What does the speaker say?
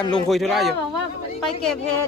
ลุงคุยธุระอยู่ บอกว่าไปเก็บเห็ด